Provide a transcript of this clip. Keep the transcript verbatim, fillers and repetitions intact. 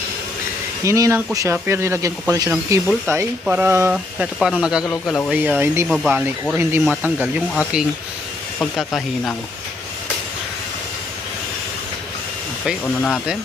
Hininang ko siya pero nilagyan ko pa rin siya ng cable tie para kahit paano nagagalaw-galaw ay uh, hindi mabali or hindi matanggal yung aking pagkakahinang. Okay, on na natin.